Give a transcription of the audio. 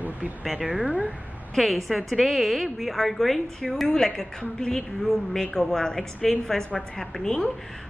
Would be better. Okay, so today we are going to do like a complete room makeover. I'll explain first what's happening.